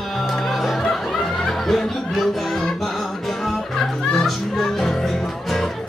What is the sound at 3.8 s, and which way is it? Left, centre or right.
Music, centre.